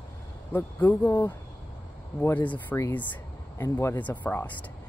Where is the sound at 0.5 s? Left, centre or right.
Centre.